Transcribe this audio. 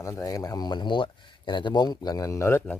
Nó mình không muốn á, cho nên tới 4 gần nửa lít lận.